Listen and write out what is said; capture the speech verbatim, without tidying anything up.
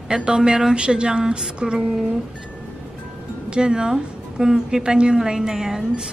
Ito, meron siya dyang screw. Dyan, no? Kung kita nyo yung line na yan.